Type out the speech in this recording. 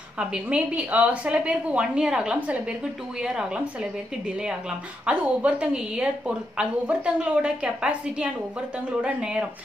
அப்படின்னு. மேபி சில பேருக்கு 1 இயர் ஆகலாம், சில பேருக்கு 2 இயர் ஆகலாம், சில பேருக்கு டிலே ஆகலாம். அது ஒவ்வொருத்தங்க இயர் பொறுத்து, அது ஒவ்வொருத்தங்களோட கெப்பாசிட்டி அண்ட் ஒவ்வொருத்தங்களோட நேரம்.